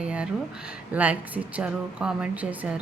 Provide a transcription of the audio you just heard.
అయ్యారు, లైక్స్ ఇచ్చారు, కామెంట్ చేశారు.